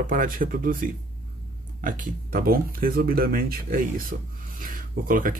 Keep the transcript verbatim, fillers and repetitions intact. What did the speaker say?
Parar de reproduzir. Aqui, tá bom? Resumidamente é isso. Vou colocar aqui.